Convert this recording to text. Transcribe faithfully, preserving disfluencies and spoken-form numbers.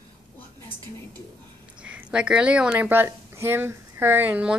What mess can I do? Like earlier when I brought him, her, and one.